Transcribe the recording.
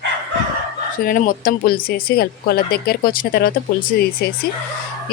చూడండి, మొత్తం పులుసు వేసి కలుపుకోవాలి. దగ్గరకు వచ్చిన తర్వాత పులుసు తీసేసి.